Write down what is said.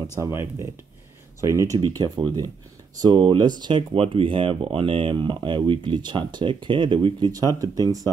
Survive that. So you need to be careful there. So let's check what we have on a weekly chart. Okay, the weekly chart, the things